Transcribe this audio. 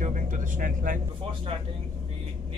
Tubing to the Schnettlein. Before starting, we need